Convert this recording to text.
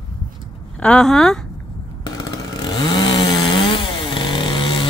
Uh-huh.